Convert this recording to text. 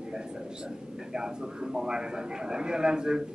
Rendszeresen játszottunk, ma már ez annyira nem jellemző.